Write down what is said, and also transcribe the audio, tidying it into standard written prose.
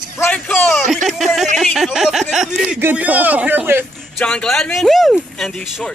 Brian Carr, we can wear 8. I love this league. Good call. I'm here with John Gladman. Woo! Andy Short.